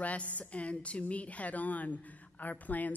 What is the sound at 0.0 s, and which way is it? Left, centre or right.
A woman's voice, left.